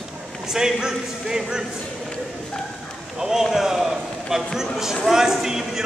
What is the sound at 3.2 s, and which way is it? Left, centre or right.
Run, centre.